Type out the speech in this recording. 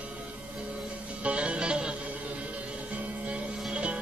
(no speech)